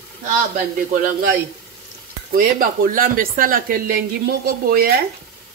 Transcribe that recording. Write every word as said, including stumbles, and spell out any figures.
Ah, bandeko na ngai, koyeba kolamba esalaka elengi moko boye.